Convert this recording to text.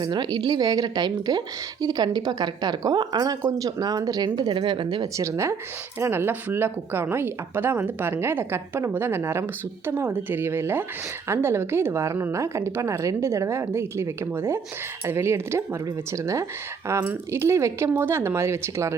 வந்துடும். இட்லி வேகிற டைமுக்கு இது கண்டிப்பாக கரெக்டாக இருக்கும். ஆனால் கொஞ்சம் நான் வந்து 2 தடவை வந்து வச்சுருந்தேன். ஏன்னா நல்லா ஃபுல்லாக குக் ஆகணும். அப்போ தான் வந்து பாருங்கள், இதை கட் பண்ணும்போது அந்த நரம்பு சுத்தமாக வந்து தெரியவே இல்லை. அந்த அளவுக்கு இது வரணும்னா கண்டிப்பாக நான் 2 தடவை வந்து இட்லி வைக்கும் போது அதை வெளியே எடுத்துகிட்டு மறுபடியும் வச்சுருந்தேன். இட்லி வைக்கும் போது அந்த மாதிரி வச்சுக்கலாம்.